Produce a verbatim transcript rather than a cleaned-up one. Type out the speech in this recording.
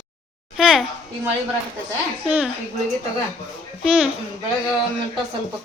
ಹಾಂ. ಈಗ ಮಳಿ ಬರಾಕತ್ತೈತೆ. ಹ್ಞೂ. ಈ ಗುಳಿಗೆ ತಗೋ. ಹ್ಞೂ. ಹ್ಮ್, ಬೆಳಗ್ಗೆ ಮಟ್ಟ ಸ್ವಲ್ಪ.